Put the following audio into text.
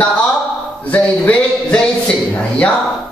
A زائد B زائد C، ها هي.